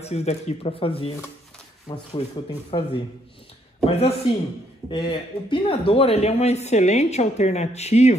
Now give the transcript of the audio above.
Preciso daqui para fazer umas coisas que eu tenho que fazer. Mas assim, o pinador ele é uma excelente alternativa.